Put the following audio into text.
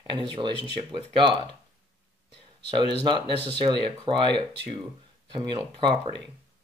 and his relationship with God. So it is not necessarily a cry to communal property.